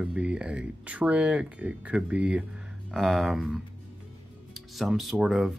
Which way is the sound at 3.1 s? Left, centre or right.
Centre.